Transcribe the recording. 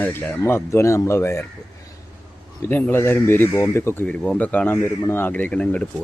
നമ്മളെ അധ്വാനം, നമ്മളെ വിയർപ്പ്. പിന്നെ നിങ്ങളെല്ലാവരും വരും, ബോംബെക്കൊക്കെ വരും. ബോംബെ കാണാൻ വരുമ്പോൾ ആഗ്രഹിക്കണം ഇങ്ങോട്ട് പോകും.